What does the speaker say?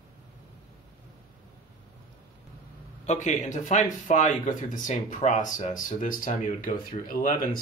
Okay, and to find phi, you go through the same process. So this time you would go through 11